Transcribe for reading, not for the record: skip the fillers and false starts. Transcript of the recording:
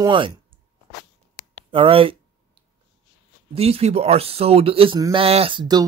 All right? These people are so, it's mass.